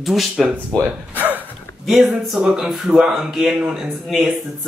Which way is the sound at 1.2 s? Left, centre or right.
Right.